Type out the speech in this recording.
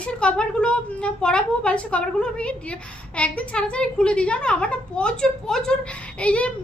বালিশের কভারগুলো পরাবো, বালিশের কভারগুলো আমি একদিন ছাড়া ছাড়াই খুলে দিই জানো। আমার না প্রচুর প্রচুর এই যে।